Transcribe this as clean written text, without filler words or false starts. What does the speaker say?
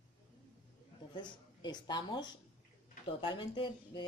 Entonces, estamos totalmente